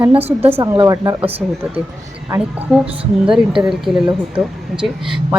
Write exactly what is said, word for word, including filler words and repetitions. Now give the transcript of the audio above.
त्यांनासुद्धा चांगलं वाटणार असं होतं ते. आणि खूप सुंदर इंटेरियर केलेलं होतं. म्हणजे.